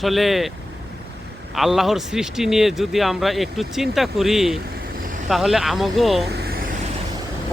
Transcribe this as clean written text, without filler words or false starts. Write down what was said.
আসলে আল্লাহর সৃষ্টি নিয়ে যদি আমরা একটু চিন্তা করি, তাহলে আমাগো।